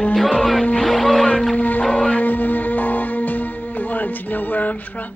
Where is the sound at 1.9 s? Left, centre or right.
Left.